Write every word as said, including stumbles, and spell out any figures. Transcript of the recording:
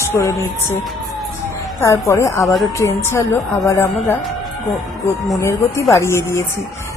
করে নিচ্ছে। তারপরে আবারও ট্রেন ছাড়লো, আবার আমরা মনের গতি বাড়িয়ে দিয়েছি।